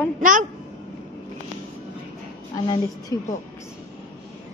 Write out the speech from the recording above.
No. And then there's two books.